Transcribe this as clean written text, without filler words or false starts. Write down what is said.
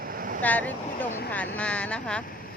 จาริกธุดงค์ผ่านมานะคะ